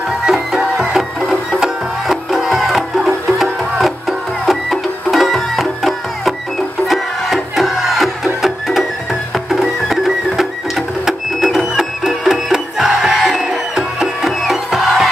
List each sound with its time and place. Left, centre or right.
0.2 s music: centre